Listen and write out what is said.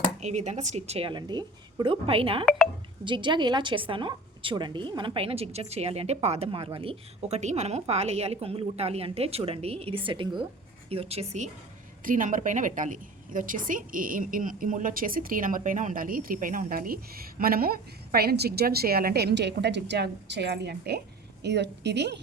ఈ విధంగా స్టిచ్ చేయాలండి. ఇప్పుడు పైన జిగ్జాగ్ ఎలా చేస్తానో చూడండి. మనం పైన జిగ్జాగ్ చేయాలి అంటే పాదం మారవాలి. ఒకటి మనము పాలు వేయాలి, కొంగులు కుట్టాలి అంటే చూడండి, ఇది సెట్టింగ్. ఇది వచ్చేసి 3 నెంబర్ పైన పెట్టాలి. ఇది వచ్చేసి ఈ ముళ్ళు వచ్చేసి 3 నెంబర్ పైన ఉండాలి, 3 పైన ఉండాలి. మనము పైన జిగ్జాగ్ చేయాలంటే ఏం చేయకుండా జిగ్జాగ్ చేయాలి అంటే ఇది.